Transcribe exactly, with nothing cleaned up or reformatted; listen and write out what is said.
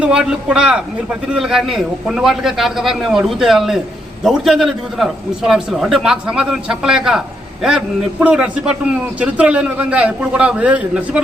వార్డులకు కూడా మీరు ప్రతినిధులు కానీ కొన్ని వార్డులకే కాదు కదా అని మేము అడిగితే వాళ్ళని దౌర్జన్యాన్ని దిగుతున్నారు మున్సిపల్ ఆఫీసులో. అంటే మాకు సమాధానం చెప్పలేక ఏ ఎప్పుడు నర్సీపట్నం చరిత్ర లేని విధంగా ఎప్పుడు కూడా ఏ నర్సీపట్నం.